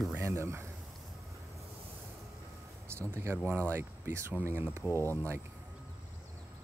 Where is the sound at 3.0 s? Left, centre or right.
Right.